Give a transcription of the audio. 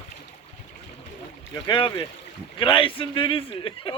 Yok abi. Grayson Denizi.